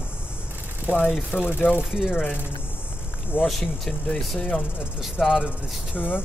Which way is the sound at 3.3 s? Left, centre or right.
Left.